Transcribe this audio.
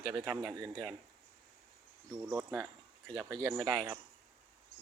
จะไปทำอย่างอื่นแทน ดูรถนะขยับเขยื้อนไม่ได้ครับ